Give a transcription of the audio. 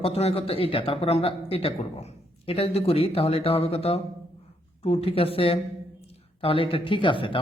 প্রথমে কত এটা, তারপর আমরা এটা করব। এটা যদি করি তাহলে এটা হবে কত? টু, ঠিক আছে। তাহলে এটা ঠিক আছে।